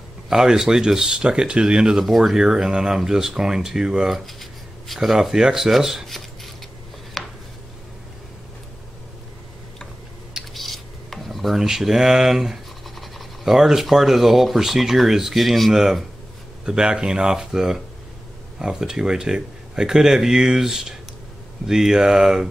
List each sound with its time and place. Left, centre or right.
0.3 s speech: centre
2.0 s speech: centre
2.3 s speech: centre
4.3 s a sound: centre
5.1 s speech: centre
6.0 s a sound: centre
10.5 s dishes: centre
11.6 s speech: centre
12.8 s pant: centre
13.5 s speech: centre